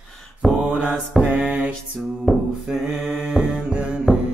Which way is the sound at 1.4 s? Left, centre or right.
Right.